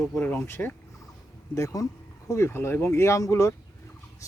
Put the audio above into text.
উপরের অংশে দেখুন খুবই ভালো। এবং এই আমগুলোর